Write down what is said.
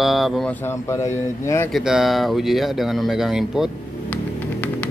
Pemasangan pada unitnya kita uji ya dengan memegang input.